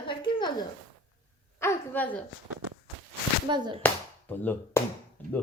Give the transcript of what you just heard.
কি বাজো? আর কি বাজো? বাজো। বলো।